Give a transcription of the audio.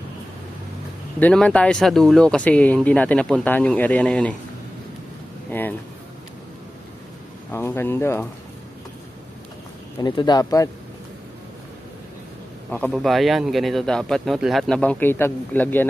Doon naman tayo sa dulo kasi hindi natin napuntahan yung area na yun eh. Ayan. Ang ganda oh. Ganito dapat. Mga kababayan, ganito dapat, no? Lahat na bangketa lagyan.